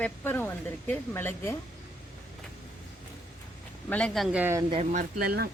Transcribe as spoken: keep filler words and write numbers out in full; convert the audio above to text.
பெப்பரும் வந்திருக்கு. மிளகு மிளகு அங்கே அந்த மரத்துலலாம்.